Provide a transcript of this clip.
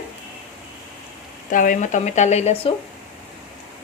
તો હવે એમાં ટમેટાં લઈ લેશું.